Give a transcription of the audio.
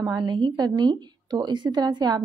इस्तेमाल नहीं करनी। तो इसी तरह से आप।